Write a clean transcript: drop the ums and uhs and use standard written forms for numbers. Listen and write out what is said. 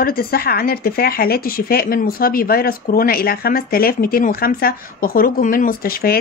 الصحة عن ارتفاع حالات الشفاء من مصابي فيروس كورونا إلى 5205 وخروجهم من مستشفيات.